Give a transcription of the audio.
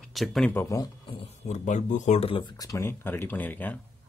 Check பண்ணி பார்ப்போம். ஒரு பல்பு ஹோல்டரில் ஃபிக்ஸ் பண்ணி நான் ரெடி பண்ணியிருக்கேன்.